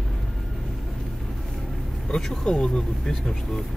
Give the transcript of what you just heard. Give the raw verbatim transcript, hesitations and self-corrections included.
Прочухал вот эту песню, что.